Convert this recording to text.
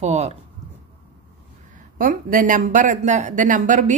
4. അപ്പം the number be.